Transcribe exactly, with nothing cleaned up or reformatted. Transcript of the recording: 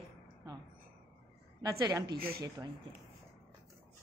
啊，那这两笔就写短一点。